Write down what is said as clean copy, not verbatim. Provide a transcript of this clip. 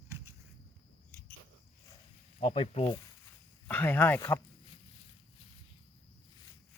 เอาไปปลูก ให้ครับ